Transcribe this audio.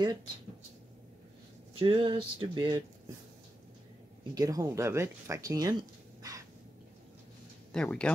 Just a bit, and get a hold of it if I can. There we go.